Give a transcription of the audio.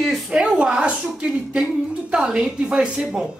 Isso. Eu acho que ele tem muito talento e vai ser bom.